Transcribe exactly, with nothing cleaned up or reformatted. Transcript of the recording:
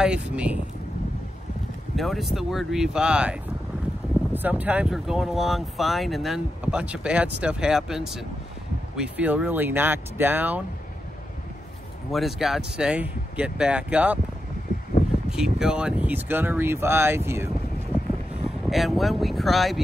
Me. Notice the word revive. Sometimes we're going along fine and then a bunch of bad stuff happens and we feel really knocked down. And what does God say? Get back up. Keep going. He's gonna revive you. And when we cry